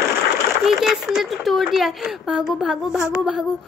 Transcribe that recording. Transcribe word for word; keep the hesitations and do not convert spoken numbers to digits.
ठीक है, इसने तो तोड़ दिया। भागो भागो भागो भागो।